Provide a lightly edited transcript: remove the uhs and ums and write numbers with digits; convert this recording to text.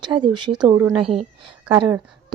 दिवशी तोडू नये, कारण.